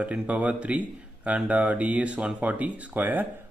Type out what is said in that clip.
10 power 3 and d is 140 square.